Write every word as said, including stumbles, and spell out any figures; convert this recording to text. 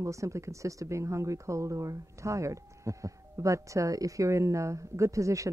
Will simply consist of being hungry, cold, or tired. But uh, if you're in a good position,